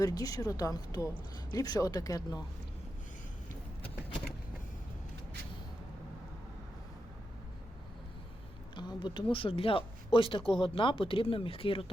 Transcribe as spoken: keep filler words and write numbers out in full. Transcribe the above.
Твердіший ротанг, то ліпше отаке дно. А, бо тому що для ось такого дна потрібно м'який ротанг.